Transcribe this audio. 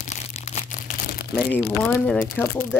Maybe one in a couple